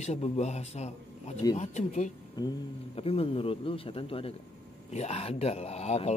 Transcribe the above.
Bisa berbahasa macam-macam, coy. Tapi menurut lu setan tuh ada gak? Ya ada lah.